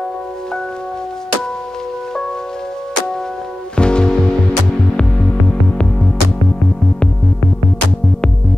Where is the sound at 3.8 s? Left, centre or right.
Left.